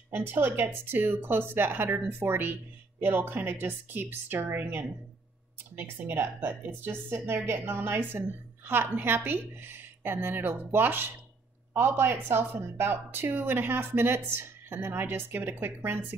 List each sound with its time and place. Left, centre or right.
0.1 s speech: right